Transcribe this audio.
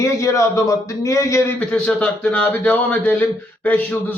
Niye geri adım attın? Niye geri vitese taktın abi? Devam edelim. 5 yıldız.